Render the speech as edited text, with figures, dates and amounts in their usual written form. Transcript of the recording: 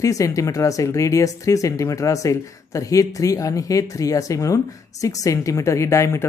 3 centimetre असेल, radius 3 centimetre असेल, तर हे 3 आणि हे 3 असे मिळून 6 सेंटीमीटर ही डायमीटर.